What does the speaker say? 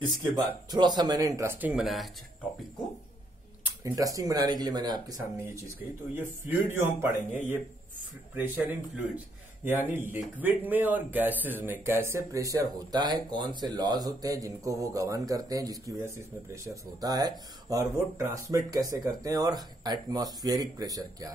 इसके बाद थोड़ा सा मैंने इंटरेस्टिंग बनाया है टॉपिक को। इंटरेस्टिंग बनाने के लिए मैंने आपके सामने ये चीज कही। तो ये फ्लूइड जो हम पढ़ेंगे, ये pressure in fluids, यानी लिक्विड में और गैसेस में कैसे प्रेशर होता है, कौन से लॉज होते हैं जिनको वो गवर्न करते हैं, जिसकी वजह से इसमें प्रेशर होता है, और वो ट्रांसमिट कैसे करते हैं, और एटमॉस्फेरिक प्रेशर क्या है।